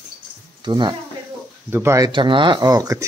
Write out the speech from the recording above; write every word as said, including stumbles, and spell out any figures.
Tuna Dubai tanga oh ka.